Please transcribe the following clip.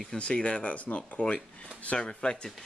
You can see there that's not quite so reflective.